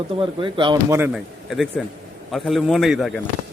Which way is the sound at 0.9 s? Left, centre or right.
Centre.